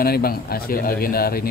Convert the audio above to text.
Gimana nih Bang hasil agenda hari ini?